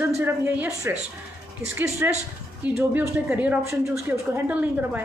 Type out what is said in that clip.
सिर्फ यही है, स्ट्रेस। किसकी स्ट्रेस? कि जो भी उसने career option choose किया उसको हैंडल नहीं कर पाया।